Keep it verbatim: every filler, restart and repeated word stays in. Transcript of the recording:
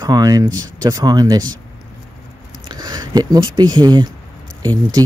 Pines to find this. It must be here in